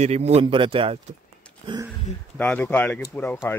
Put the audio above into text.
Moon व्रत है आज तो। दांत उखाड़ के पूरा उखाड़।